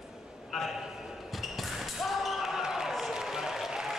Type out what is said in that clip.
Allez.